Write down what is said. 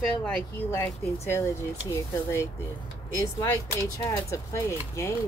Felt like you lacked intelligence here, collective. It's like they tried to play a game.